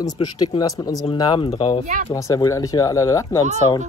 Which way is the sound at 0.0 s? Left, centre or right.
Centre.